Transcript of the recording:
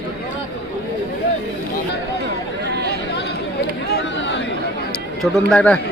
ছোটন দা একটা।